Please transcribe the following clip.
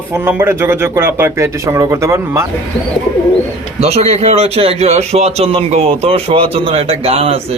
Phone নম্বরে যোগাযোগ করে আপনার পেয়ারটি সংগ্রহ করতে পারেন। দর্শক, এখানে রয়েছে একজোড়া সোয়া চন্দন কবুতর। সোয়া চন্দন একটা গান আছে,